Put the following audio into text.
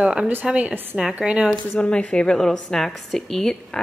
So I'm just having a snack right now. This is one of my favorite little snacks to eat.